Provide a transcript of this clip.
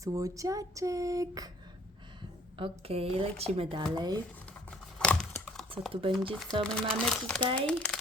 Słodziaczek. Okej, lecimy dalej. Co tu będzie? Co my mamy tutaj?